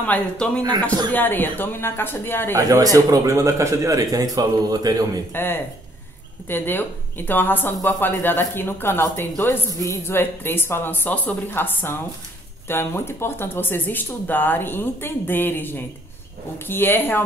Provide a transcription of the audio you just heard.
Mas tome na caixa de areia, tome na caixa de areia. Aí já vai ser o problema da caixa de areia que a gente falou anteriormente. É, entendeu? Então a ração de boa qualidade aqui no canal tem 2 vídeos, ou é 3, falando só sobre ração. Então é muito importante vocês estudarem e entenderem, gente, o que é realmente.